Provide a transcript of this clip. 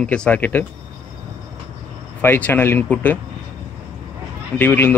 K socket, 5 channel input, டிவிடிலேருந்து.